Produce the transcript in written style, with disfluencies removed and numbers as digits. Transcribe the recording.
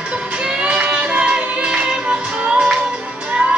解けない魔法。